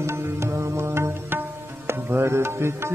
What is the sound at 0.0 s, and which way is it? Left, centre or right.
Music, right.